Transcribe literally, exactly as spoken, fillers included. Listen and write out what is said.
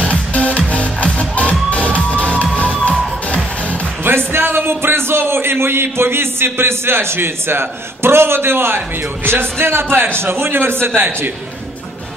Весняному призову і моїй повістці присвячується «Проводи в армію». Частина перша в університеті.